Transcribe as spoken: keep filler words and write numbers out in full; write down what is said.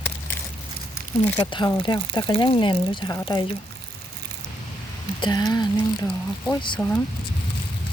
อันนี้ก็เฒ่าแล้วแต่ก็ยังแน่นอยู่จ้ะเอาได้อยู่ จ้าหนึ่งดอกโอ้ยสอง